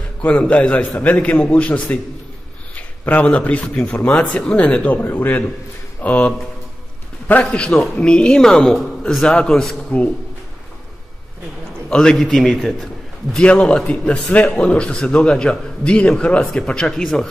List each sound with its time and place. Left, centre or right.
0.2 s a man's voice: centre
11.9 s a man's voice: centre
13.4 s a man's voice: centre